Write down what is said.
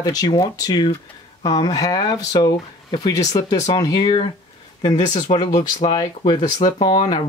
That you want to have. So if we just slip this on here, then this is what it looks like with the slip on. I